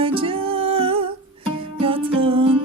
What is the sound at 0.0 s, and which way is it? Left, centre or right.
Music, centre.